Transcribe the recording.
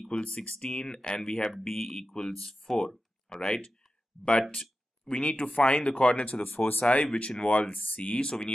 Equals 16 and we have B equals 4. All right, but we need to find the coordinates of the foci, which involves C. So we need